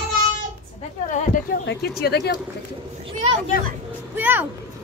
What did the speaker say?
देखियौ रे, देखियौ की छियै, देखियौ देखियौ।